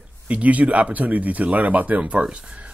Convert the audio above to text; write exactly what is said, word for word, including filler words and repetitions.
It gives you the opportunity to learn about them first.